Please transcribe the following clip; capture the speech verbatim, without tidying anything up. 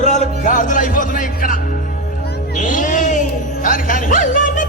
గుర్రాలు గాడిదలు అయిపోతున్నాయి ఇక్కడ. కానీ కానీ. నల్లని.